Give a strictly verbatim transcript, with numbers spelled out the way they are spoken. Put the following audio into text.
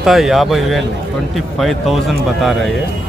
యాభై వేలు, twenty five thousand बता रहे.